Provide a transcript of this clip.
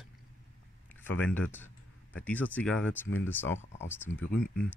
Verwendet bei dieser Zigarre zumindest auch aus dem berühmten